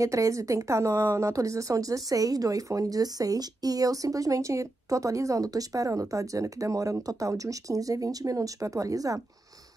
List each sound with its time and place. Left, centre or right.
0.0 s speech: right